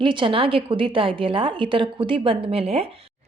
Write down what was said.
ಇಲ್ಲಿ ಚೆನ್ನಾಗಿ ಕುದೀತಾ ಇದೆಯಲ್ಲ, ಈ ಥರ ಕುದಿ ಬಂದ ಮೇಲೆ.